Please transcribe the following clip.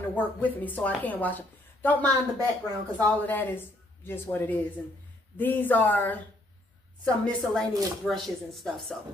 To work with me so I can wash them. Don't mind the background because all of that is just what it is. And these are some miscellaneous brushes and stuff. So.